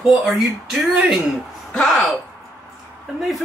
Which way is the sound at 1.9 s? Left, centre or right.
Centre.